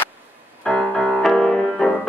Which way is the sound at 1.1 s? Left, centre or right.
Centre.